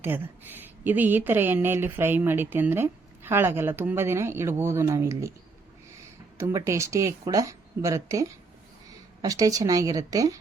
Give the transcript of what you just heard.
ಅದು. ಇದು ಈ ಥರ ಎಣ್ಣೆಯಲ್ಲಿ ಫ್ರೈ ಮಾಡಿ ತಿಂದರೆ ಹಾಳಾಗಲ್ಲ, ತುಂಬ ದಿನ ಇಡ್ಬೋದು ನಾವಿಲ್ಲಿ. ತುಂಬ ಟೇಸ್ಟಿಯಾಗಿ ಕೂಡ ಬರುತ್ತೆ, ಅಷ್ಟೇ ಚೆನ್ನಾಗಿರುತ್ತೆ.